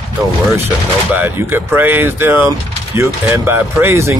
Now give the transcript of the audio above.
Don't worship nobody. You can praise them, and by praising